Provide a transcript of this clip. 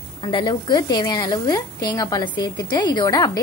அந்த அளவுக்கு தேவையான அளவு தேங்காய் பாலை சேர்த்துட்டு இதோட அப்படியே